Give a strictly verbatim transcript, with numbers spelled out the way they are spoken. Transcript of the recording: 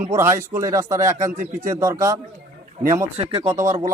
High school এই রাস্তাটা এক ইঞ্চি পিচের দরকার। নিয়ামত শেখকে কতবার বলা।